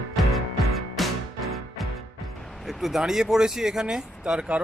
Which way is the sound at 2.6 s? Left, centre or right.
Centre.